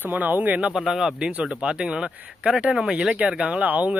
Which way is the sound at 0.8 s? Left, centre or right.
Centre.